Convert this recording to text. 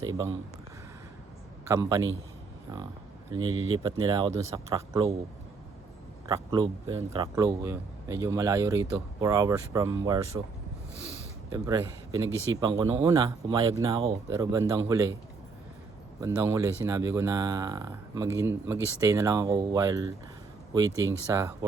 Sa ibang company. Nililipat nila ako dun sa Krakow. Krakow, yun, Krakow, yun. Medyo malayo rito, 4 hours from Warsaw. Siyempre, pinag-isipan ko nung una, pumayag na ako, pero bandang huli sinabi ko na mag-stay na lang ako while waiting sa